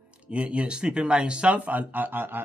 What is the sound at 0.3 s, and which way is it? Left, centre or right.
Speech, right.